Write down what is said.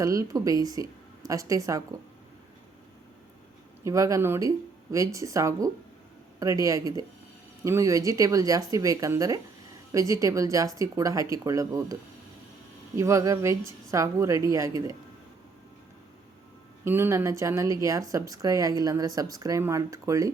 ಸ್ವಲ್ಪ ಬೇಯಿಸಿ, ಅಷ್ಟೇ ಸಾಕು. ಇವಾಗ ನೋಡಿ, ವೆಜ್ ಸಾಗು ರೆಡಿಯಾಗಿದೆ. ನಿಮಗೆ ವೆಜಿಟೇಬಲ್ ಜಾಸ್ತಿ ಬೇಕಂದರೆ ವೆಜಿಟೇಬಲ್ ಜಾಸ್ತಿ ಕೂಡ ಹಾಕಿಕೊಳ್ಳಬಹುದು. ಇವಾಗ ವೆಜ್ ಸಾಗು ರೆಡಿಯಾಗಿದೆ. ಇನ್ನು ನನ್ನ ಚಾನಲಿಗೆ ಯಾರು ಸಬ್ಸ್ಕ್ರೈಬ್ ಆಗಿಲ್ಲ ಅಂದರೆ ಸಬ್ಸ್ಕ್ರೈಬ್ ಮಾಡಿಕೊಳ್ಳಿ.